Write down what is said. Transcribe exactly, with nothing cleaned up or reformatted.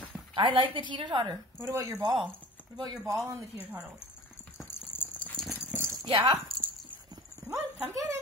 I like the teeter-totter. What about your ball? What about your ball on the teeter-totter? Yeah? Come on, come get it.